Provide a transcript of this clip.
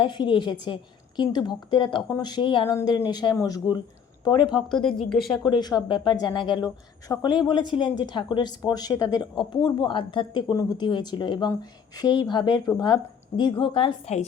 ফিরে এসেছে। কিন্তু ভক্তেরা তখনও সেই আনন্দের নেশায় মশগুল। পরে ভক্তদের জিজ্ঞাসা করে সব ব্যাপার জানা গেল। সকলেই বলেছিলেন যে ঠাকুরের স্পর্শে তাদের অপূর্ব আধ্যাত্মিক অনুভূতি হয়েছিল এবং সেই ভাবের প্রভাব দীর্ঘকাল স্থায়ী।